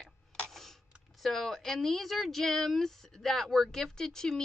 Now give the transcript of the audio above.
So, and these are gems that were gifted to me.